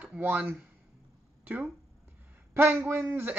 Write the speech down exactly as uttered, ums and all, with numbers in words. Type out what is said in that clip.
One, two. Penguins.